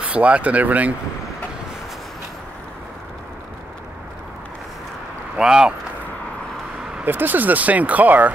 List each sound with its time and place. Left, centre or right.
0.0 s speech: right
5.4 s speech: centre
7.1 s speech: right